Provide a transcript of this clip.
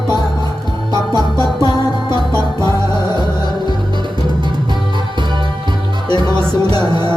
빠빠빠빠빠빠빠. 예, 고맙습니다.